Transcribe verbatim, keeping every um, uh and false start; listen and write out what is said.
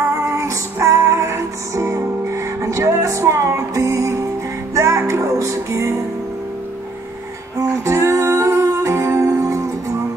Once I'd sin, I just wanna be that close again. Oh, do you?